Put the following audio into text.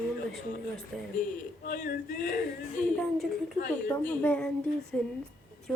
Bunu da şimdi göstereyim. Değil. Hayır değil. Yani bence kötü durdu ama beğendiyseniz.